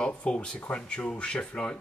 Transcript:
Got full sequential shift light.